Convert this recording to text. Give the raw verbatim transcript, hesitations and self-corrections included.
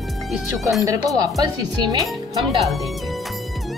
इस चुकंदर को वापस इसी में हम डाल देंगे।